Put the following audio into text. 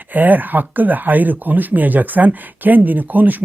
Eğer hakkı ve hayrı konuşmayacaksan kendini konuşmaya